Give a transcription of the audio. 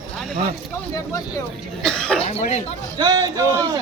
जय जवान.